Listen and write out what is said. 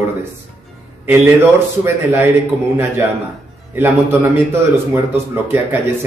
Bordes. El hedor sube en el aire como una llama. El amontonamiento de los muertos bloquea calles.